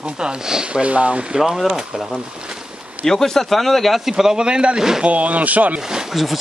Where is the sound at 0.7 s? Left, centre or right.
Right.